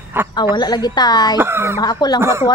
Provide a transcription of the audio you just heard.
Ah, wala lagi tay. Ako lang.